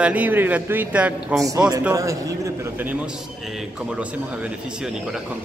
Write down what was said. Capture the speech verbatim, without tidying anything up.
Libre, gratuita, con costo. Sí, La entrada es libre, pero tenemos, eh, como lo hacemos a beneficio de Nicolás.